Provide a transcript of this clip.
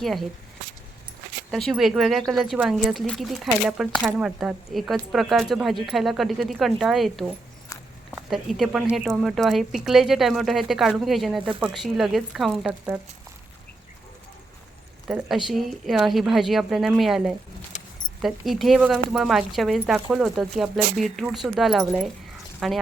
आहेत. तर अशी वेगवेगळ्या कलरची वांगी असली की ती खायला पण छान वाटतात. एकच प्रकारचं भाजी खायला कधी कधी कंटाळा येतो. तर इथे पण हे टोमॅटो आहे. पिकले जे टोमॅटो आहे ते काढून घ्यायचे, नाही तर पक्षी लगेच खाऊन टाकतात. तर अशी ही भाजी आपल्याला मिळाली आहे. तर इथे बघा, मी तुम्हाला मागच्या वेळेस दाखवलं होतं की आपलं बीटरूटसुद्धा लावलं आहे आणि.